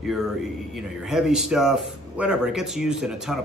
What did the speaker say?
your heavy stuff, whatever. It gets used in a ton of